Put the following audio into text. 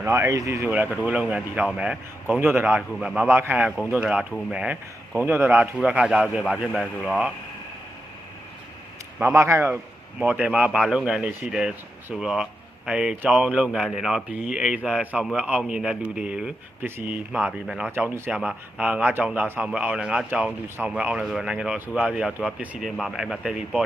နော် AC ဆိုလည်းကတိုးလုပ်ငန်းတည်ထောင်မယ်ဂုံးကျော်တရားထိုးမယ်မဘခန့်ကဂုံးကျော်တရားထိုးမယ်ဂုံးကျော်တရားထိုးတဲ့ခါကျတော့ဘာဖြစ်မလဲဆိုတော့မမခန့်မော်တယ်မှာဘာလုပ်ငန်းတွေရှိတယ်ဆိုတော့အဲကျောင်းလုပ်ငန်းတွေနော် BA ဆောင်းမွဲအောင်မြင်တဲ့လူတွေပစ္စည်းမှာပြီးမယ်နော်ကျောင်းသူဆရာမအာငါကျောင်းသားဆောင်းမွဲအောင်လဲငါကျောင်းသူဆောင်းမွဲအောင်လဲဆိုတော့နိုင်ငံတော်အစိုးရတွေကသူကပစ္စည်းတွေမှာမယ်အဲ့မှာတယ်လီပေါ့။